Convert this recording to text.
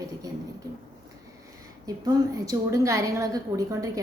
എന്ന് വിചാരിക്കുന്നു. ഇപ്പം ചൂടും കാര്യങ്ങളൊക്കെ കൂടിക്കൊണ്ടിരിക്കുകയാണ്.